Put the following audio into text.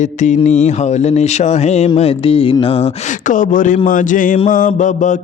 তিনি হলেন শাহে মদিনা। কবর মাঝে মা বাবা।